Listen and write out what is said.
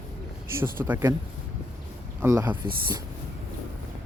সুস্থ থাকেন। আল্লাহ হাফিজ।